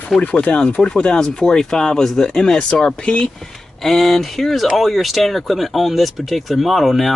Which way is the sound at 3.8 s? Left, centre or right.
Centre.